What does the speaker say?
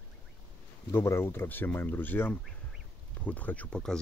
Доброе утро всем моим друзьям. Вот хочу показать.